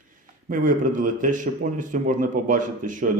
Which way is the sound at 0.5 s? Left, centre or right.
Right.